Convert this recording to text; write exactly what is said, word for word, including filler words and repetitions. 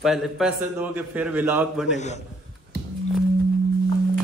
पहले पैसे दोगे फिर व्लॉग बनेगा।